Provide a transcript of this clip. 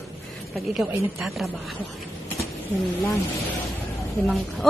Pag ikaw ay nagtatrabaho. Yan lang. Limang.